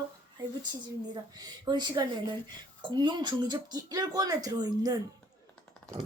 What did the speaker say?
하이브치즈입니다. 이번 시간에는 공룡 종이접기 1권에 들어있는.